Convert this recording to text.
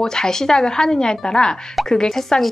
잘 시작을 하느냐에 따라 그게 새싹이.